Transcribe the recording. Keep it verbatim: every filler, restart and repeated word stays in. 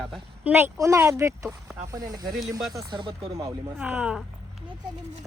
आता? नाही, उन्हाळ्यात भेटतो. आपण आहे ना घरी लिंबाचा सरबत करू माऊली मस्त. हा.